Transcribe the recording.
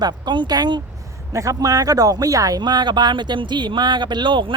แบบก้องแก๊ง นะครับมาก็ดอกไม่ใหญ่มากับบานไม่เต็มที่มาก็เป็นโรค